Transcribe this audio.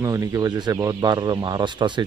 में होने की वजह से बहुत बार महाराष्ट्र से।